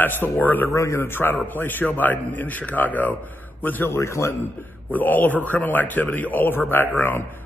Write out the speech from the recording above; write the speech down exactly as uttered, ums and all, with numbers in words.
That's the word. They're really gonna try to replace Joe Biden in Chicago with Hillary Clinton, with all of her criminal activity, all of her background.